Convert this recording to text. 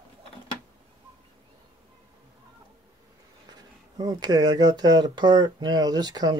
Okay, I got that apart. Now this comes